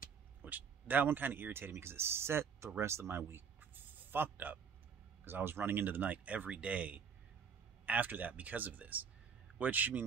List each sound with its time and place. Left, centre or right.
0.4 s speech: right